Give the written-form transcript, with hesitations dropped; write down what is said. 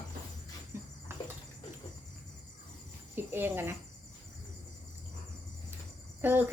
คิดเองกันนะ เธอ